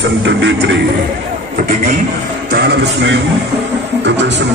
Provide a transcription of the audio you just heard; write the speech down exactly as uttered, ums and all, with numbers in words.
Twenty three. Kuttinkal Thalavismayam two thousand.